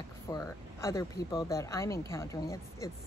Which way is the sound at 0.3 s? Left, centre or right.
Centre.